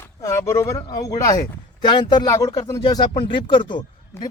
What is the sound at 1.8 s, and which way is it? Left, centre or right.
Speech, left.